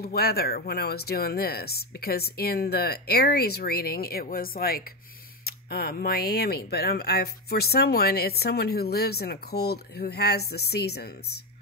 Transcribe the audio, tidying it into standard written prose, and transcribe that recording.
Weather when I was doing this, because in the Aries reading, it was like Miami. But for someone, it's someone who lives in a cold, who has the seasons.